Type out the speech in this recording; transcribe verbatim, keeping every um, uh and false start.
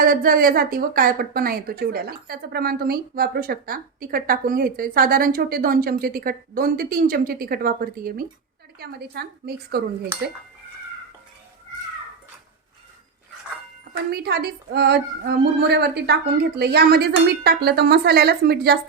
हळद जळल्या जाती व काळपटपणा येतो चिवड्याला. तिखटाचं प्रमाण तुम्ही वापरू शकता. तिखट टाकून घ्यायचंय. साधारण छोटे दोन चमचे तिखट, दोन ते तीन चमचे तिखट वापरतीये मी. तडक्यामध्ये छान मिक्स करून घ्यायचंय. आपण मीठ आधीच मुरमुऱ्यावरती टाकून घेतलं. यामध्ये जर मीठ टाकलं तर मसाल्यालाच मीठ जास्त.